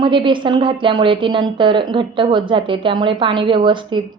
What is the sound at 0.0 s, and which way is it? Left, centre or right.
A woman's voice, centre.